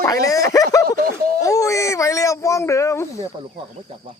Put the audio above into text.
ไปแล้ว อุ้ยไปแล้วป้องเดิม แม่ปลาลูกคอกกับบ่จักวะ